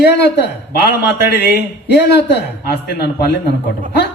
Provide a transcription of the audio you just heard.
ಏನಾತ? ಬಾಳ ಮಾತಾಡಿದಿ. ಏನಾತ? ಆಸ್ತಿ ನನ್ನ ಪಾಲಿಂದ ನನಗೆ ಕೊಟ್ರು. ಹ?